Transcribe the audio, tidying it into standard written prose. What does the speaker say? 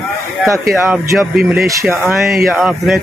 ताकि आप जब भी मलेशिया आएँ या आप रहते।